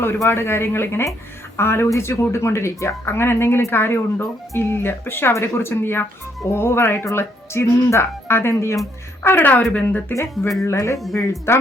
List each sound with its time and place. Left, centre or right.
0.3 s speech: left
10.6 s speech: left
10.9 s speech: centre
11.2 s speech: left